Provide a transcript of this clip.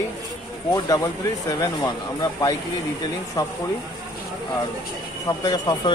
43371। আমরা পাইকারি রিটেলিং সব করি, আর সব থেকে সস্তা।